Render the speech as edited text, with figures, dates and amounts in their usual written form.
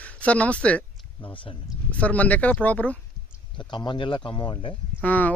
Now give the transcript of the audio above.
Sir నమస్తే. నమస్తే అండి. సార్ మనది ఎక్కడ ప్రాపరు? ఖమ్మం జిల్లా, ఖమ్మం అండి.